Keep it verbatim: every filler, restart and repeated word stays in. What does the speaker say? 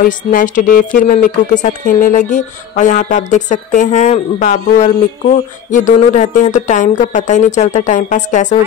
इस next day फिर मैं मिक्कू के साथ खेलने लगी और यहाँ पे आप देख सकते हैं बाबू और मिक्कू ये दोनों रहते हैं तो टाइम का पता ही नहीं चलता, टाइम पास कैसे हो।